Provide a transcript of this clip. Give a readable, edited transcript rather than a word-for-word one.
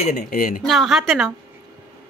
এই যে নে, এই যে নে। নাও, হাতে নাও।